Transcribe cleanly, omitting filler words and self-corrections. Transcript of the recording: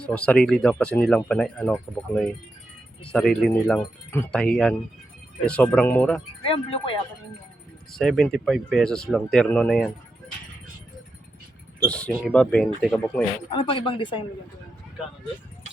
So sarili daw kasi nilang panay, ano, kabuknoy. Sarili nilang tahian. Eh, sobrang mura. Kuya, ang blue kuya, pa rin yung 75 pesos lang, terno na yan. Tapos yung iba 20, kabuknoy. Oh. Ano pang ibang design mo dyan, kuya?